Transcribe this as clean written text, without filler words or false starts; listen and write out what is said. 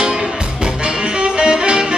(no speech)